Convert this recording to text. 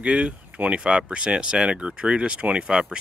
25% Santa Gertrudis, 25%